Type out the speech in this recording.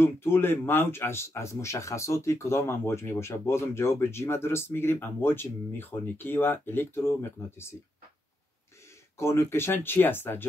طول موج از مشخصات کدام امواج می باشه؟ بازم جواب جیم درست می‌گیریم، امواج میخانیکی و الکترومغناطیسی. Convection چی است؟